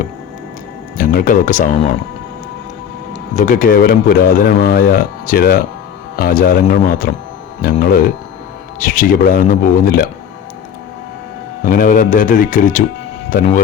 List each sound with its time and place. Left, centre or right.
0.9 s speech: left
3.3 s speech: left
11.6 s speech: left